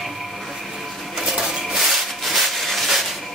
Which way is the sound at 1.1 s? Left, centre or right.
Centre.